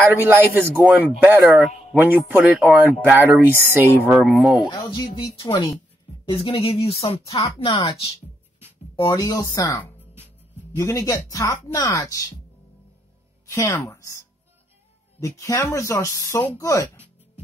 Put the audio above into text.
Battery life is going better when you put it on battery saver mode. LG V20 is going to give you some top-notch audio sound. You're going to get top-notch cameras. The cameras are so good.